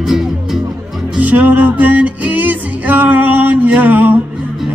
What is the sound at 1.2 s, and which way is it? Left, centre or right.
Music, right.